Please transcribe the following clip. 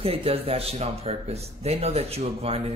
Does that shit on purpose. They know that you are grinding.